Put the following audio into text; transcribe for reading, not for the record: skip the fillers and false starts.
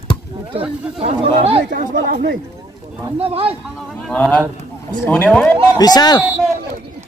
विशाल।